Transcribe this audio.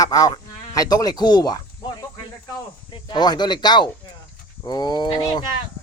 เอาให้ตกเลขคู่บ่ บ่ตกให้เลขเก้า โอ้ให้ตกเลขเก้า โอ้ อันนี้ก็